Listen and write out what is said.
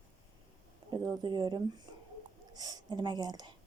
Böyle dolduruyorum. Elime geldi.